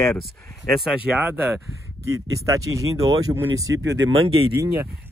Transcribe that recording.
Essa geada que está atingindo hoje o município de Mangueirinha.